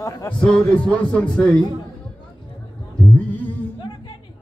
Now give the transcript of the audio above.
So there's one song say, we.